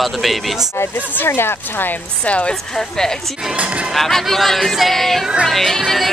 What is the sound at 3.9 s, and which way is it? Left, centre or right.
Speech, centre.